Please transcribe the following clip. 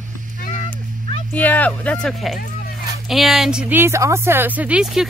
Yeah, that's okay. And these also, so these cucumbers.